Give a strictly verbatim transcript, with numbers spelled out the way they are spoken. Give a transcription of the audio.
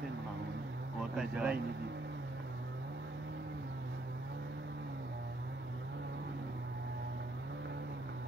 बनाना और कोई जगह ही नहीं थी।